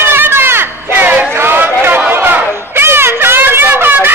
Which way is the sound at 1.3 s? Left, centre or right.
Right.